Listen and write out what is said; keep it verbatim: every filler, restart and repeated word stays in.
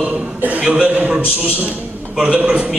Jo vetëm për mësuesit, por dhe për fëmijët.